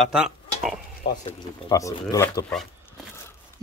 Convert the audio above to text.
Lata. O, Pasek wypadł. Pasek do laptopa.